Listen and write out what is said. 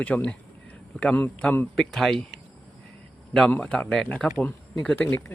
ผู้ชมเนี่ย การทำพริกไทยดำตากแดดนะครับผมนี่คือเทคนิค